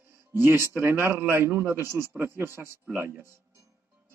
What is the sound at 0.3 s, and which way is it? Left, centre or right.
A man's voice, right.